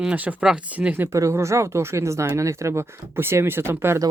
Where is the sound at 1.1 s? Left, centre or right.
Right.